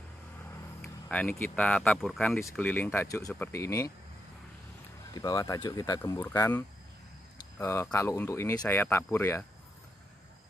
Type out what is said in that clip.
Nah, ini kita taburkan di sekeliling tajuk seperti ini. Di bawah tajuk kita gemburkan. Kalau untuk ini saya tabur ya.